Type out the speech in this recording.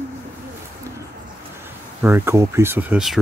Very cool piece of history.